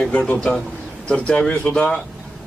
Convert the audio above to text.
गट होता, तर त्यावेळी सुद्धा.